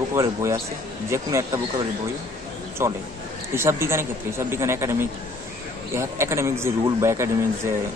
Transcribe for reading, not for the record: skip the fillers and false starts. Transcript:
Vocabulary বই আছে, যে কোনো একটা ভোকাবুলারি বই চলে। হিসাব বিজ্ঞানের ক্ষেত্রে হিসাব বিজ্ঞান একাডেমিক যে রুল বা একাডেমিক যে